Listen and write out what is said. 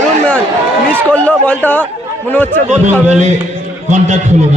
Man miss করলো বলটা, মনে হচ্ছে গোল খাবে। বলে কন্ট্যাক্ট হলো না।